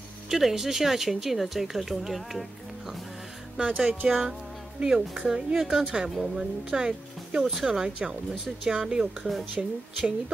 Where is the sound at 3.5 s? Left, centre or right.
Right.